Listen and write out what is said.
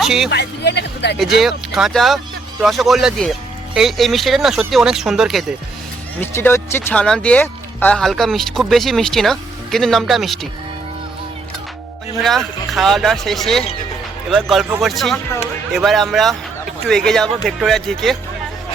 এই যে কাঁচা রসগোল্লা দিয়ে এই এই মিষ্টিটা না সত্যি অনেক সুন্দর খেতে। মিষ্টিটা হচ্ছে ছানা দিয়ে আর হালকা মিষ্টি, খুব বেশি মিষ্টি না, কিন্তু নামটা মিষ্টি। বন্ধুরা, খাওয়া দাওয়া শেষে এবার গল্প করছি। এবার আমরা একটু এগিয়ে যাবো ভিক্টোরিয়ার দিকে।